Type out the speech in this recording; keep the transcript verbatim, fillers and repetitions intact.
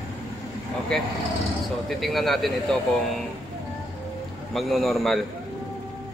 Okay. So titingnan natin ito kung magno-normal.